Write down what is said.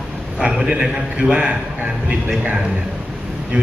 ฟังไว้ด้วยนะครับ คือว่าการผลิตรายการเนี่ย